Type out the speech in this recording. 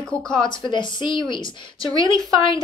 Cards for this series to really find